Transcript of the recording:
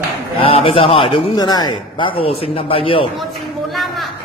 À, bây giờ hỏi đúng thế này, Bác Hồ sinh năm bao nhiêu? 1945 ạ.